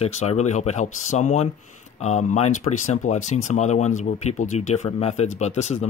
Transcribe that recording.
So I really hope it helps someone. Mine's pretty simple. I've seen some other ones where people do different methods, but this is the